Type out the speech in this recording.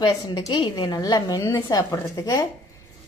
பேஷண்ட்டுக்கு இது நல்லா மென்று சாப்பிட்றதுக்கு.